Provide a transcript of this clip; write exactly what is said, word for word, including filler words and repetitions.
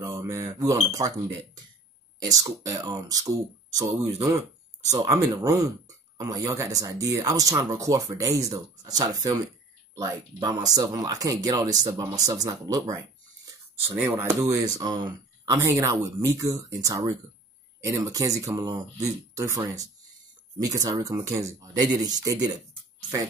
Oh man, we were on the parking deck at school. At um school. So what we was doing. So I'm in the room. I'm like, y'all got this idea. I was trying to record for days though. I try to film it like by myself. I'm like, I can't get all this stuff by myself. It's not gonna look right. So then what I do is um I'm hanging out with Mika and Tyrika, and then Mackenzie come along. These three friends, Mika, Tyrika, Mackenzie. They did a they did a fantastic.